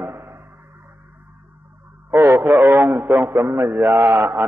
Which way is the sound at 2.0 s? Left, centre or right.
Right.